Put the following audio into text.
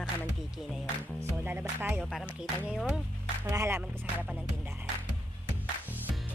Kamantiki na yon. So, lalabas tayo para makita nyo yung mga halaman ko sa harapan ng tindahan.